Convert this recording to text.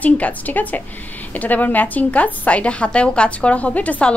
Matching কাজ, ঠিক আছে? এটাতে আবার ম্যাচিং কাজ, সাইডে হাতায়ও কাজ করা হবে। এটা।